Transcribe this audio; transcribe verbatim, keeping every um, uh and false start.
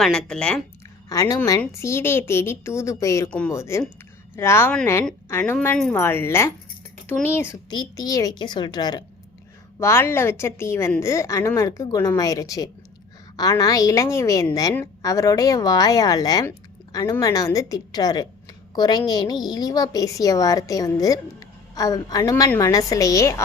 வனத்தில் அனுமன் சீதையை தேடி தூது போயிருக்கும்போது ராவணன் அனுமன் வாலில் துணியை சுற்றி தீயை வைக்க சொல்கிறாரு. வாலில் வச்ச தீ வந்து அனுமருக்கு குணமாயிருச்சு. ஆனால் இலங்கை வேந்தன் அவருடைய வாயால் அனுமனை வந்து திட்டுறாரு. குரங்கேன்னு இழிவாக பேசிய வார்த்தை வந்து அனுமன் மனசுலையே.